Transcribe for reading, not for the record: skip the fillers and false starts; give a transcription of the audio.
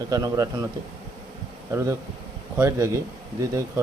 1 নম্বর 58-তে। তারপরে ক্ষয়ের দাগে 2 দাগে।